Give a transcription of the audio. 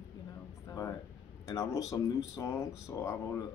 You know, so. Right. And I wrote some new songs. So I wrote